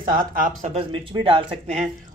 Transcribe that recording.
साथ आप सब्ज़ मिर्च भी डाल सकते हैं।